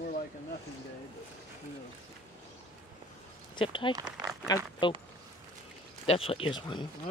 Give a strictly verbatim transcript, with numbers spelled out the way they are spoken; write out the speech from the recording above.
More like a nothing day, but who knows. Zip tie? Oh, that's what you're wanting.